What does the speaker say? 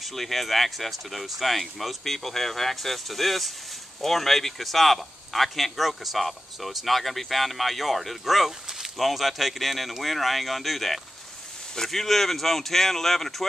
Actually has access to those things. Most people have access to this or maybe casaba. I can't grow casaba, so it's not going to be found in my yard. It'll grow as long as I take it in the winter. I ain't going to do that. But if you live in zone 10, 11, or 12,